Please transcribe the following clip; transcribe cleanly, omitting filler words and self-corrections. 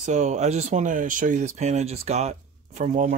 So I just want to show you this pan I just got from Walmart.